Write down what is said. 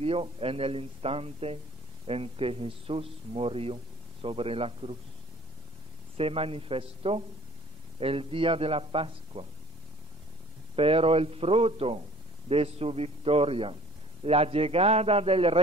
En el instante en que Jesús murió sobre la cruz. Se manifestó el día de la Pascua, pero el fruto de su victoria, la llegada del